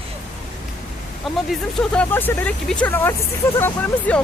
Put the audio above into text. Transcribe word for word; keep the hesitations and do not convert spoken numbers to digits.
Ama bizim fotoğraflar şebelek gibi, hiç öyle artistik fotoğraflarımız yok.